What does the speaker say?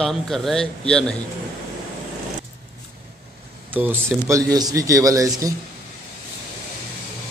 काम कर रहा है या नहीं। तो simple USB cable है इसकी।